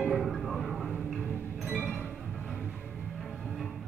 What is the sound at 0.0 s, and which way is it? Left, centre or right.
Music, centre.